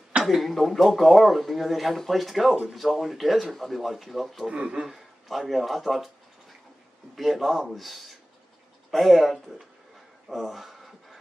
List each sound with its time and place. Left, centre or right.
0.2 s speech: centre
4.5 s speech: right
5.5 s speech: centre
7.2 s speech: centre
10.2 s a sound: centre